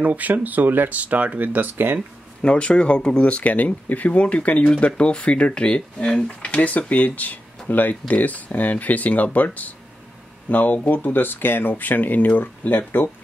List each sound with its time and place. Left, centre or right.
0.0 s speech: right
2.4 s speech: left
6.0 s speech: centre
6.4 s speech: left